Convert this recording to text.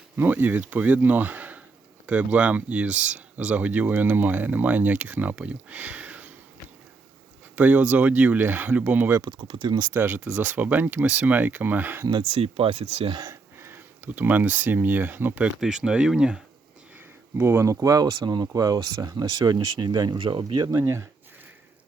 Ну і відповідно проблем із загодівлею немає, немає ніяких нападів. В період загодівлі в будь-якому випадку потрібно стежити за слабенькими сімейками. На цій пасіці тут у мене сім'ї, ну, практично рівні. Були нуклеуси, але нуклеуси на сьогоднішній день вже об'єднані.